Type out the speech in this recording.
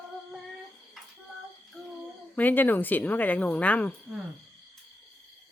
มันเห็นจะหนุ่งสินมันก็อยากหนุ่งน้ำ อืม